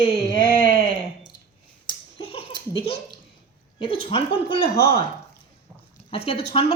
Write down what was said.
হ্যাঁ। দেখি, এ তো ছনপন করলে হয়, আজকে এত ছনপন।